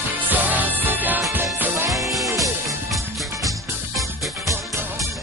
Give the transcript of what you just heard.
So sit down, place away.